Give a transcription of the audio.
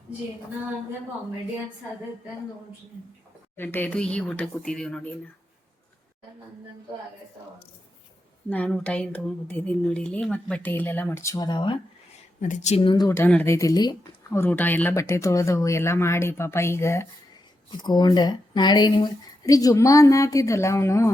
ಜೀವನ ಅಂದ್ರೆ ಕಾಮಿಡಿ ಅನ್ಸತೈತೆ ನೋಡ್ರಿ. ಗಂಟೆ ಆಯಿತು, ಈಗ ಊಟ ಕೂತಿದ್ದೀವಿ ನೋಡಿ ನಾ. ನಂದಂತೂ ಆಗೈತೆ ಅವಾಗ. ನಾನು ಊಟ ಏನು ತೊಗೊಂಡು ಕೂತಿದ್ದೀನಿ ನೋಡಿ ಇಲ್ಲಿ. ಮತ್ತು ಬಟ್ಟೆ ಇಲ್ಲೆಲ್ಲ ಮಡ್ಚಿ ಅದಾವ. ಮತ್ತು ಚಿನ್ನೊಂದು ಊಟ ನಡ್ದೈತಿ ಇಲ್ಲಿ. ಅವ್ರ ಊಟ ಎಲ್ಲ ಬಟ್ಟೆ ತೊಳೆದವು ಎಲ್ಲ ಮಾಡಿ ಪಾಪ ಈಗ ಕುತ್ಕೊಂಡು. ನಾಳೆ ನೀವು ಅದೇ ಜುಮ್ಮಾ ಅನ್ನತ್ತಿದ್ದಲ್ಲ ಅವನು.